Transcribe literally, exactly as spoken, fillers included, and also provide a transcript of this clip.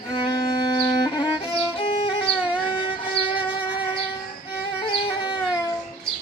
(no speech)